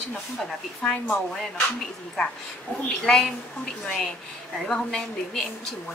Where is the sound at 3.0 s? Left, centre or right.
Centre.